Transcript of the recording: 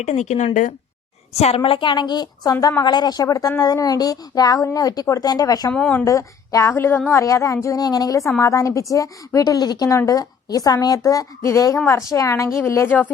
നിൽക്കുന്നുണ്ട്. ശർമിളയ്ക്കാണെങ്കിൽ സ്വന്തം മകളെ രക്ഷപ്പെടുത്തുന്നതിന് വേണ്ടി രാഹുലിനെ ഒറ്റിക്കൊടുത്തതിന്റെ വിഷമവും ഉണ്ട്. രാഹുൽ ഇതൊന്നും അറിയാതെ അഞ്ജുവിനെ എങ്ങനെയെങ്കിലും സമാധാനിപ്പിച്ച് വീട്ടിലിരിക്കുന്നുണ്ട്. ഈ സമയത്ത് വിവേകം വർഷയാണെങ്കിൽ വില്ലേജ് ഓഫീസ്.